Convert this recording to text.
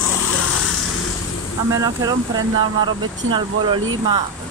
A meno che non prenda una robettina al volo lì, ma